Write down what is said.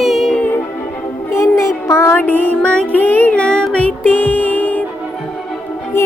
என்னை பாடி மகிழ வைத்தீர்.